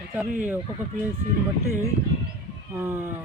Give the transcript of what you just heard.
అయితే అవి ఒక్కొక్క పిహెచ్సిని బట్టి.